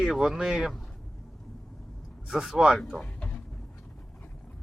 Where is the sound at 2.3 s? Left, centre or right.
Centre.